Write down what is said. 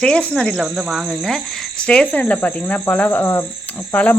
ஸ்டேஷ்னரியில் வந்து வாங்குங்க. ஸ்டேஷ்னரியில் பார்த்திங்கன்னா பல பல.